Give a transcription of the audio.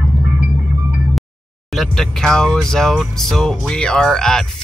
Let the cows out. So we are at